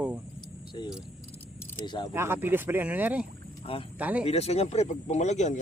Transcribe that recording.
Sa'yo eh. Eh, sabog. Nakakapilis pala yung ano na rin. Ha? Tali. Pilas ka niyan pre, pag pumalag yan.